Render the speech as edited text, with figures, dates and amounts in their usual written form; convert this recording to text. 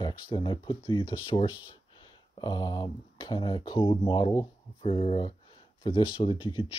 Text, and I put the source kind of code model for this so that you could